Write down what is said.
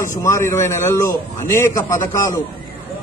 సుమారు 20 నెలల్లో అనేక పథకాలు.